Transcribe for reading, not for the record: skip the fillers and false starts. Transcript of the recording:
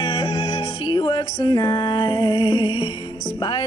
She works the nights by.